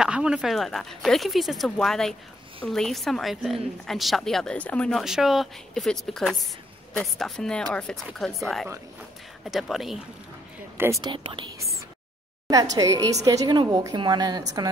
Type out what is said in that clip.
I want a photo like that. Really confused as to why they leave some open and shut the others, and we're not sure if it's because there's stuff in there or if it's because like a dead body. There's dead bodies. That too. Are you scared you're going to walk in one and it's going to